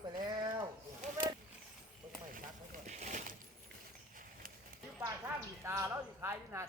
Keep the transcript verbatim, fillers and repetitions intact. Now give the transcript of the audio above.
ไปแล้ว อยู่ปากทางอยู่ตาเราอยู่ขายอยู่หน้า